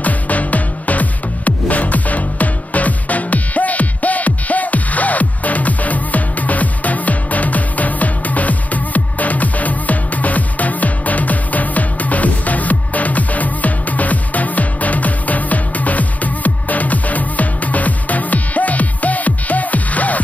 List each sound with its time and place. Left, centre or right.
0.0 s music: left